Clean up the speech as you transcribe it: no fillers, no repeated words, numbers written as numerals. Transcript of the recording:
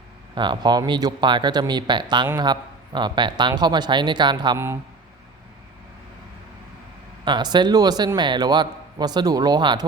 พอมีดยุคปลายก็จะมีแปะตั้งนะครับแปะตั้งเข้ามาใช้ในการทำ เส้นลวดเส้นแหม่หรือว่าวัสดุโลหะทั่ว